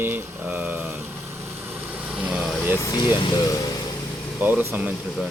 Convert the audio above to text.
SC and power సంబంధించినటువంటి.